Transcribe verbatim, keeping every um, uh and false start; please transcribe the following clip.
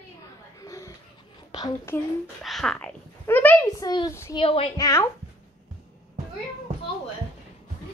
Pumpkin pie. And the babysitter's here right now.